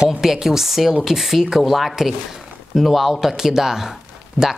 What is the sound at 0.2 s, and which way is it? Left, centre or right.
Speech, centre.